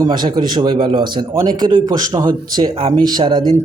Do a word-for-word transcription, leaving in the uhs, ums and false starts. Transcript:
আশা করি সবাই ভালো আছেন। অনেকেরই প্রশ্ন হচ্ছে, আমি সারাদিন।